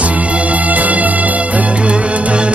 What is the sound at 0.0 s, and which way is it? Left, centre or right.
Music, right.